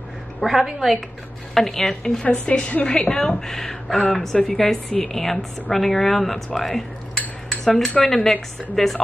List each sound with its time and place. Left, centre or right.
0.4 s a woman's voice: centre
1.5 s speech: centre
2.2 s a woman's voice: left; by 6.8 s centre
7.4 s cutlery: centre
8.0 s speech: centre